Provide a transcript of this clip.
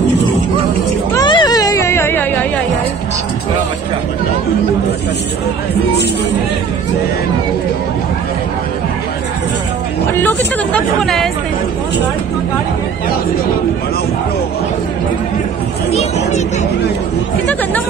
लोग कितना गंदा मुंह बनाया इसने, कितना गंदा।